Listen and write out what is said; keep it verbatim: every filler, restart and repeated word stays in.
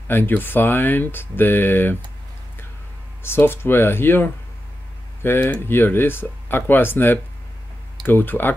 And you find the software here. Okay, here it is, AquaSnap. Go to